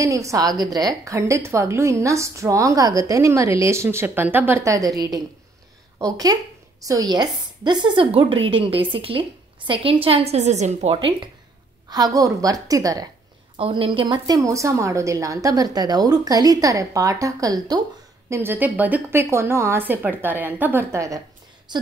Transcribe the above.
ನೀವು ಸಾಗಿದ್ರೆ ಖಂಡಿತವಾಗ್ಲೂ ಇನ್ನೂ ಸ್ಟ್ರಾಂಗ್ ಆಗುತ್ತೆ ನಿಮ್ಮ ರಿಲೇಷನ್ಶಿಪ್ ಅಂತ ಬರ್ತಾ ಇದೆ reading. Okay, so yes, this is a good reading basically. Second chances is important. ಹಾಗೂ ಅವ್ರು ಬರ್ತಿದ್ದಾರೆ, ಅವ್ರು ನಿಮಗೆ ಮತ್ತೆ ಮೋಸ ಮಾಡೋದಿಲ್ಲ ಅಂತ ಬರ್ತಾ ಇದೆ. ಅವರು ಕಲಿತಾರೆ, ಪಾಠ ಕಲಿತು ನಿಮ್ಮ ಜೊತೆ ಬದುಕಬೇಕು ಅನ್ನೋ ಆಸೆ ಪಡ್ತಾರೆ ಅಂತ ಬರ್ತಾ ಇದೆ. ಸೊ.